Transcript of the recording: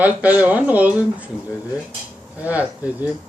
Alp Pehlivan'ın oğluymuşsun dedi. Evet dedim.